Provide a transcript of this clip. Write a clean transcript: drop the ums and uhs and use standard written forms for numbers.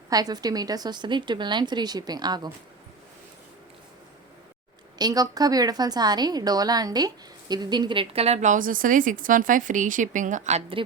550 metres వస్తుంది. 999 free shipping. ఆగు. ఇంకొక బ్యూటిఫుల్ శారీ డోలా అండి ఇది. దీనికి red colour blouse వస్తుంది. 615 free shipping. అద్రి.